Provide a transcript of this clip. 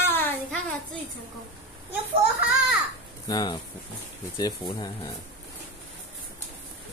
啊，你看他自己成功。要扶他。那直接扶他哈。